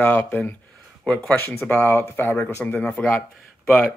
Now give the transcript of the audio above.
Up and what questions about the fabric or something, I forgot. But